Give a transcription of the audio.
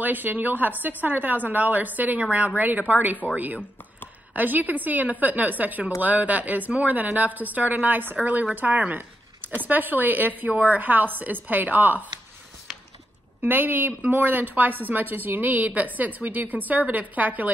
You'll have $600,000 sitting around ready to party for you. As you can see in the footnote section below, that is more than enough to start a nice early retirement, especially if your house is paid off. Maybe more than twice as much as you need, but since we do conservative calculations,